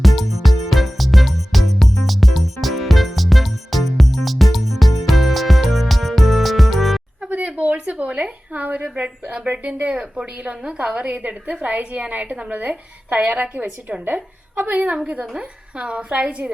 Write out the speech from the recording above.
അപ്പോൾ ഇത് ബോൾസ് പോലെ ആ ഒരു ബ്രെഡിന്റെ പൊടിയിലൊന്ന് കവർ ചെയ്തെടുത്ത് ഫ്രൈ ചെയ്യാനായിട്ട് നമ്മളത് തയ്യാറാക്കി വെച്ചിട്ടുണ്ട്. അപ്പോൾ ഇനി നമുക്കിതൊന്ന് ഫ്രൈ ചെയ്ത്.